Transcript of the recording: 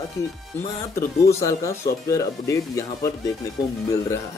कि मात्र 2 साल का सॉफ्टवेयर अपडेट यहाँ पर देखने को मिल रहा है।